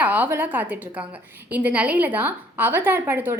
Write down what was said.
ஆவலா காத்துட்டு இருக்காங்க. இந்த நிலையில தான் அவதார் படத்தோட